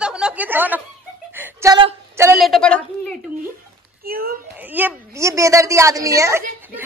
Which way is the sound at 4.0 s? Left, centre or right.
Right.